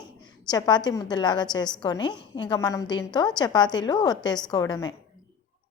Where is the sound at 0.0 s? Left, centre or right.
Centre.